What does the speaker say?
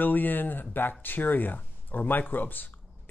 Bacteria or microbes.